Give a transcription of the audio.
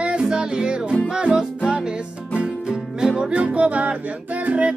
Me salieron malos planes, me volví un cobarde ante el